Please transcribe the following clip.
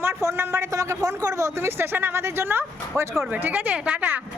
আমার ফোন নাম্বারে তোমাকে ফোন করব, তুমি স্টেশনে আমাদের জন্য ওয়েট করবে, ঠিক আছে? টাটা।